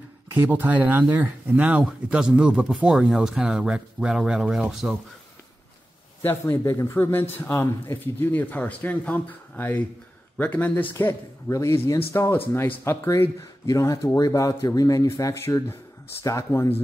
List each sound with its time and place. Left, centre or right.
0.5 s speech: right; by 4.9 s centre
6.2 s speech: left
6.6 s speech: left
11.5 s speech: left
12.3 s speech: left
13.7 s speech: left
14.8 s speech: left